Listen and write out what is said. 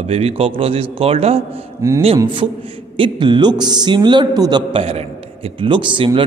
Baby cockroach is called a nymph. It looks similar to the parent. It looks similar.